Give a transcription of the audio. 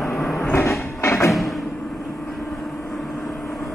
(no speech)